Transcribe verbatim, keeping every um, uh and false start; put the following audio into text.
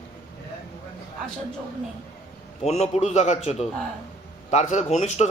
আসার যোগ নেই। অন্য পুরুষ দেখাচ্ছে তো? হ্যাঁ। তার সাথে ঘনিষ্ঠ।